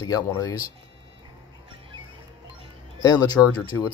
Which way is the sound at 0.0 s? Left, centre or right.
Centre.